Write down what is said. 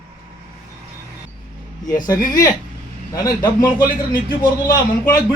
ಏ ಸರಿ ರೀ, ನನಗೆ ಡಬ್ ಮನ್ಕೊಲಿಕ್ರ ನಿದ್ದೆ ಬರೋದಿಲ್ಲ, ಮನ್ಕೊಳಕ್.